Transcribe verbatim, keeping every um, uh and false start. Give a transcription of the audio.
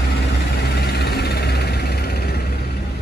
(no speech)